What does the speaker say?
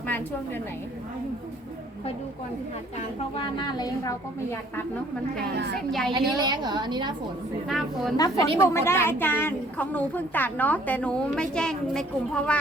มาณช่วงเดือนไหน คอยดูก่อนค่ะอาจารย์เพราะว่าหน้าแล้งเราก็ไม่อยากตัดเนาะมันให้เส้นใย อันนี้แล้งเหรอ อันนี้หน้าฝน หน้าฝน น้ำฝนปลูกไม่ได้อาจารย์ของหนูเพิ่งตัดเนาะแต่หนูไม่แจ้งในกลุ่มเพราะว่า